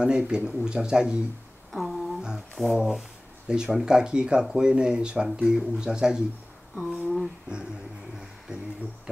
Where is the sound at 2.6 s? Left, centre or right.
Centre.